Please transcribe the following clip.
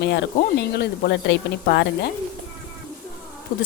இருக்கும். நீங்களும் இது போல் ட்ரை பண்ணி பாருங்கள். புது.